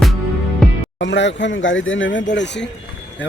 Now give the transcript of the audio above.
আমরা এখন গাড়িতে নেমে পড়েছি।